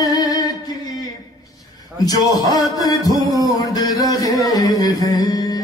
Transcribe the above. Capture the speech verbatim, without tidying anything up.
की जो हद ढूंढ रहे हैं।